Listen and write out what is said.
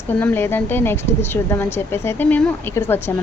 లేదంటే నెక్స్ట్ ఇది చూద్దామని చెప్పేసి అయితే మేము ఇక్కడికి వచ్చాము.